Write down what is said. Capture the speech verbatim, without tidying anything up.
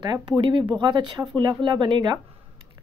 है, पूड़ी भी बहुत अच्छा फूला फूला बनेगा।